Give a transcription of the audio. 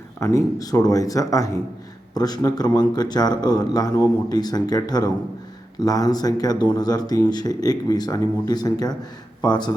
आणि सोडवायचं आहे. प्रश्न क्रमांक 4 अ, लहान व मोठी संख्या ठरव. लहान संख्या 2321 आणि मोठी संख्या 5.